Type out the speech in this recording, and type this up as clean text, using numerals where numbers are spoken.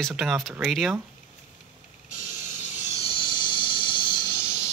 Something off the radio.